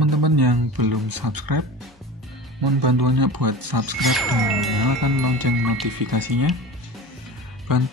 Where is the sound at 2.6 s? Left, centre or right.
Right.